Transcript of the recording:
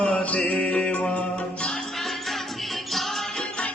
देवा.